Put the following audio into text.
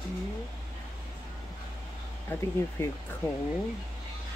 I think you feel cold.